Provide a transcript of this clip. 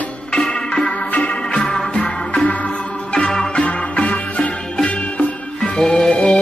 โอ